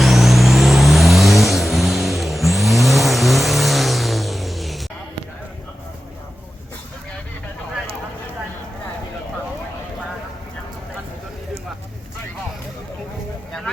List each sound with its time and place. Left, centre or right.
0.0 s vehicle: centre